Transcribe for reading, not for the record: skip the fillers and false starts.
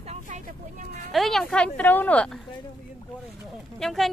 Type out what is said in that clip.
សង្ស័យតែពួកខ្ញុំមក អឺខ្ញុំឃើញទ្រូនោះខ្ញុំឃើញ។